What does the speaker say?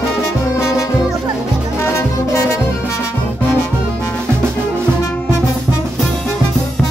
(no speech)